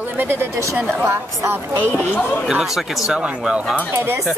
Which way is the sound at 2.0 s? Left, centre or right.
Left.